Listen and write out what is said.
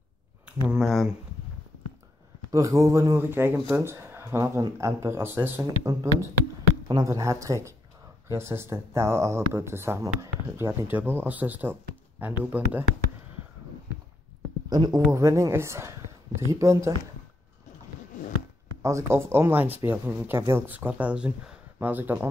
Per goal van Nouri krijg ik een punt. Vanaf een en per assist een punt. Vanaf een hat-trick. Assisten tellen alle punten samen. Die gaat niet dubbel assisten en doelpunten. Een overwinning is 3 punten. Als ik online speel, ik ga veel squad battles doen, maar als ik dan